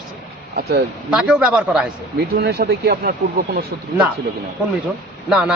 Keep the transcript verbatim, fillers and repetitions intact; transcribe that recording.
আচ্ছা, তাকেও ব্যবহার করা হয়েছে। মিঠুনের সাথে কি আপনার পূর্ব কোনো শত্রুতা না। ছিল কিনা? কোন মিঠুন? না না।